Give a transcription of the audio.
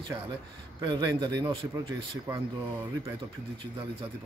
Per rendere i nostri processi, quando ripeto, più digitalizzati.